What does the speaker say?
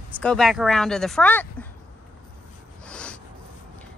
Let's go back around to the front.